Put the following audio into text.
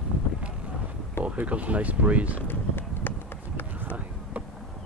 Oh, here comes a nice breeze.